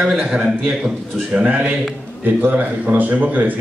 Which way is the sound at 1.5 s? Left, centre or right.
Right.